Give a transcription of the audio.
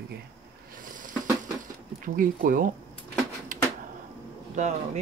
이게 두 개 있고요. 그 다음에.